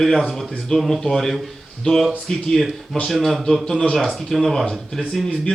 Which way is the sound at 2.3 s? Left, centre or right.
Centre.